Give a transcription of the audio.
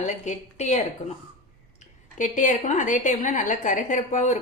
நல்லா கெட்டியாக இருக்கணும், கெட்டியாக இருக்கணும். அதே டைமில் நல்லா கரகரப்பாகவும்.